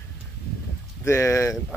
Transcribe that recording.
Then